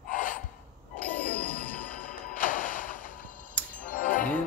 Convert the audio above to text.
Can